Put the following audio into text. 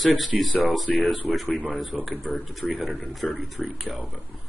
60 Celsius, which we might as well convert to 333 Kelvin.